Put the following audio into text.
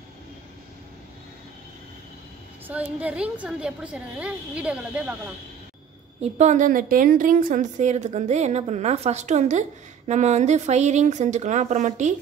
So இந்த rings வந்து எப்படி செய்கிறதுன்னு வீடியோக்களை போய் பார்க்கலாம். இப்போ வந்து அந்த 10 ரிங்ஸ் வந்து செய்கிறதுக்கு வந்து என்ன பண்ணால், ஃபஸ்ட்டு வந்து நம்ம வந்து 5 ரிங்ஸ் செஞ்சுக்கலாம். அப்புறமாட்டி.